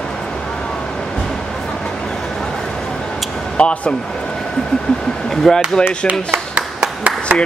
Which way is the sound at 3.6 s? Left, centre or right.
Left.